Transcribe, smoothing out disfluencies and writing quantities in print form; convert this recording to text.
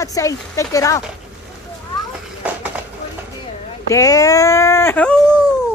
Say, take it out. There. Ooh.